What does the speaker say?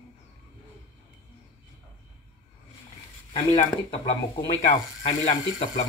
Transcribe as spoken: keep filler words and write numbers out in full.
hai mươi lăm tiếp tục là một con máy cào, hai mươi lăm tiếp tục là.